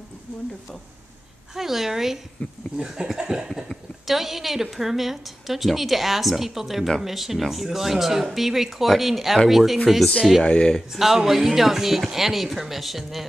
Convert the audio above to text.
Wonderful. Hi, Larry. Don't you need a permit? Don't you No, need to ask no, people their no, no. permission if you're going to be recording everything I work for the they say? CIA. Oh, well, you don't need any permission then.